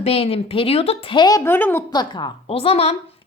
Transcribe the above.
B'nin periyodu T bölü mutlak A. O zaman